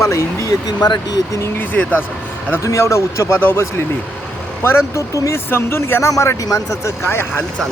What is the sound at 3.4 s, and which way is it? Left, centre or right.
Speech, left.